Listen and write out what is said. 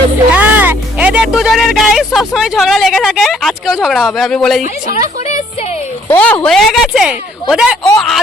হ্যাঁ, এদের দুজনের গায়ে সবসময় ঝগড়া লেগে থাকে, আজকেও ঝগড়া হবে আমি বলে দিচ্ছি। ও হয়ে গেছে ওদের। ও।